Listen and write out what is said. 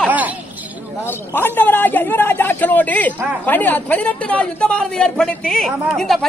பாண்டவராகிய யுவராஜாக்களோடு 18 நாள் யுத்தமானது ஏற்படுத்தி இந்த.